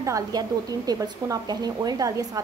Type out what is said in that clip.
डाल दिया, 2-3 table spoon आप कह लें ऑयल डाल दिया। साथ।